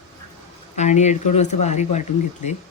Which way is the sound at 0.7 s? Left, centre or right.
Left.